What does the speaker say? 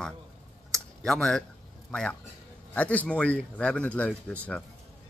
Jammer, maar ja, het is mooi hier, we hebben het leuk, dus.